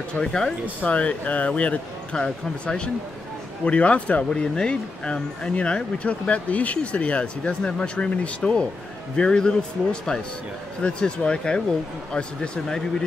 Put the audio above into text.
Toyco. Yes. So we had a conversation. What are you after? What do you need? And you know, we talk about the issues that he has. He doesn't have much room in his store. Very little floor space. Yeah. So that says, well, okay, well, I suggested maybe we do